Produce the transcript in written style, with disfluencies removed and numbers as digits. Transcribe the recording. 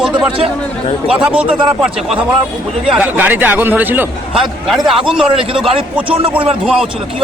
বলতে পারছে, কথা বলতে তারা পারছে, কথা বলার উপযোগী আছে। গাড়িতে আগুন ধরেছিল? হ্যাঁ, গাড়িতে আগুন ধরেনি, কিন্তু গাড়ি প্রচন্ড পরিমাণ ধোঁয়া হচ্ছিল। কি?